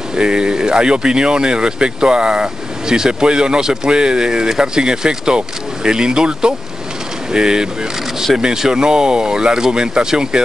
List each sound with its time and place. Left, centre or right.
0.1 s speech: centre